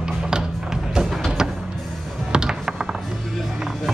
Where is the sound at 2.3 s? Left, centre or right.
Centre.